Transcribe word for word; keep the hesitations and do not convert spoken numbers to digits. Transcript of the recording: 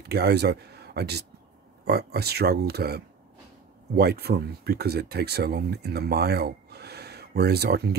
Goes. I, I just, I, I struggle to wait for them because it takes so long in the mail. Whereas I can